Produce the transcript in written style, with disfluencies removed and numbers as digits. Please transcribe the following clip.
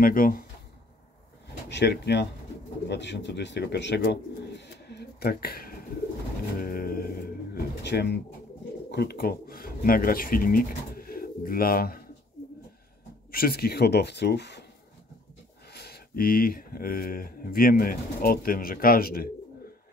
Sierpnia 2021. Tak, chciałem krótko nagrać filmik dla wszystkich hodowców i wiemy o tym, że każdy